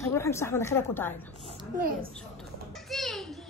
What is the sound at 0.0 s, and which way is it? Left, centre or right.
A woman's voice, centre.